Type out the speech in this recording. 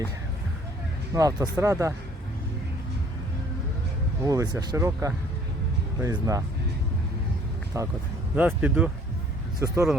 Ну, автострада, вулиця широка, проїзна. Так от. Зараз піду в цю сторону.